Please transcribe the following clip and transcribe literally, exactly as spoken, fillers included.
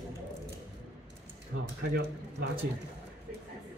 好，它就拉近。